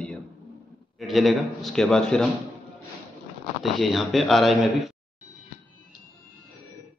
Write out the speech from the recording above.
Red जलेगा। उसके बाद फिर हम देखिए यहाँ पे RI में भी।